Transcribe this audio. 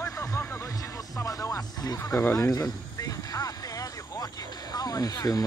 E os cavalinhos ali. Vamos filmar.